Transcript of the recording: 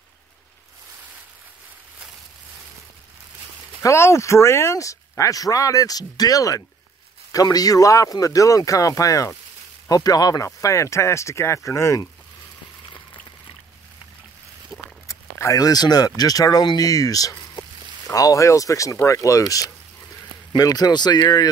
Hello, friends. That's right, it's Dylan. Coming to you live from the Dillon compound. Hope y'all having a fantastic afternoon. Hey, listen up. Just heard on the news. All hell's fixing to break loose. Middle Tennessee area.